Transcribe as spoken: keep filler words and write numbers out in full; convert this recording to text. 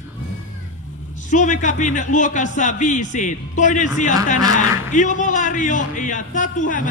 Suomen Cupin luokassa viisi. Toinen sija tänään Ilmo Lario ja Tatu Hämä.